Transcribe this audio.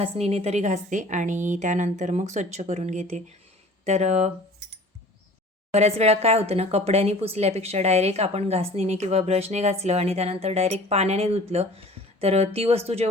घासणीने तरी घासते आणि त्यानंतर मग स्वच्छ करून घेते. तर बऱ्याच वेळा काय होतं ना, कपड्याने पुसल्यापेक्षा डायरेक्ट आपण घासणीने किंवा ब्रशने घासलं आणि त्यानंतर डायरेक्ट पाण्याने धुतलं तर ती वस्तू.